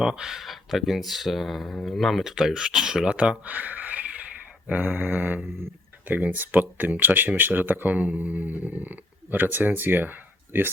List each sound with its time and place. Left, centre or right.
0.0 s speech: centre
0.3 s speech: centre
2.2 s speech: centre
3.4 s a sound: right
4.9 s mantra: right
6.1 s speech: right